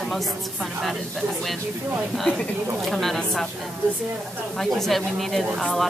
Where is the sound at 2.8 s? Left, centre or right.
Centre.